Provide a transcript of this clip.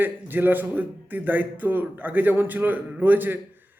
জেলা সভাপতির দায়িত্ব আগে যেমন ছিল রয়েছে।